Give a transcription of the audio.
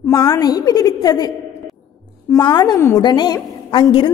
மானை விடுவித்தது. மானும் உடனே அங்கிருந்து.